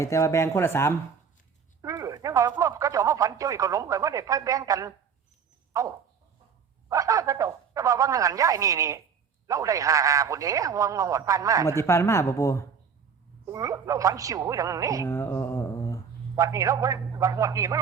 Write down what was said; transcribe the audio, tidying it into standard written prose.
แต่ว่าแบ่งคนละสาม เออ ยังว่ามา เขาเจ้ามาฝันเกี่ยวอีกขนมก็บ่ได้ไปแบ่งกัน เอ้า เขาเจ้า แต่ว่าวังหันยายนี่ เราได้ 55 พุ้นเด้ งวดผ่านมา งวดที่ผ่านมาบ่ปู่ เออ เราฝันคิวอย่างนี้ เออ เออ เออ เออ บัดนี้เราไป บัดงวดนี้มัน